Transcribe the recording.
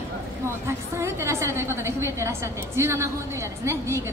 もうたくさん打ってらっしゃるということで、増えてらっしゃって17本塁打ですね、リーグ。